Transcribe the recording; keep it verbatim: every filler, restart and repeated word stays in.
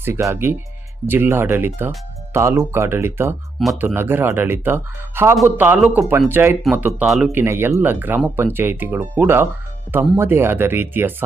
ಗಾಗಿ ಜಿಲ್ಲಾಡಳಿತ, ತಾಲೂಕಾಡಳಿತ ಮತ್ತು ನಗರಾಡಳಿತ ಹಾಗೂ ತಾಲೂಕು ಪಂಚಾಯತ್ ಮತ್ತು ತಾಲೂಕಿನ ಎಲ್ಲ ಗ್ರಾಮ ಪಂಚಾಯಿತಿಗಳು ಕೂಡ ತಮ್ಮದೇ ಆದ ರೀತಿಯ.